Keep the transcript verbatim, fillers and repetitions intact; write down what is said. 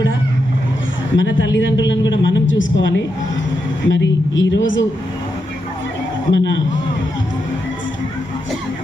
కూడా మన తల్లిదండ్రులను కూడా మనం చూసుకోవాలి. మరి ఈరోజు మన.